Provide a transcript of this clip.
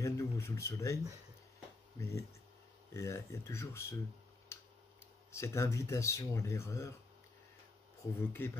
Rien de nouveau sous le soleil, mais il y a toujours cette invitation à l'erreur provoquée.